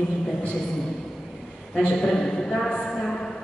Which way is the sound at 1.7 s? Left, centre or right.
Centre.